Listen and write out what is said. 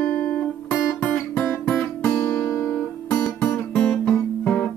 (no speech)